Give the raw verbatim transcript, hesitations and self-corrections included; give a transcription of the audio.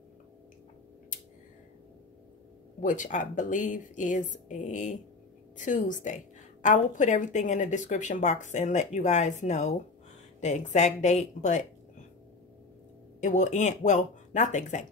which I believe is a Tuesday. I will put everything in the description box and let you guys know the exact date, but it will end, well, not the exact